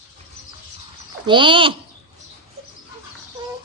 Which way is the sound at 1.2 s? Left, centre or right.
Centre.